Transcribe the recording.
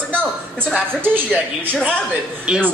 Like, no, it's an aphrodisiac. You should have it.